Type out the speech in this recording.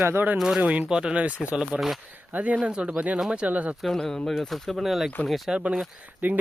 அதோட இன்னொரு இம்பார்ட்டண்டான விஷயம் சொல்ல போகிறேங்க. அது என்னன்னு சொல்லிட்டு பார்த்தீங்கன்னா, நம்ம சேனலை சப்ஸ்கிரைப் பண்ணுங்க, சப்ஸ்கிரைப் பண்ணுங்கள், லைக் பண்ணுங்கள், ஷேர் பண்ணுங்கள். டிங்.